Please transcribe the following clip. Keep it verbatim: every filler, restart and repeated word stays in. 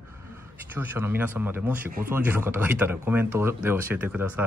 視聴者の皆様でもしご存知の方がいたらコメントで教えてください。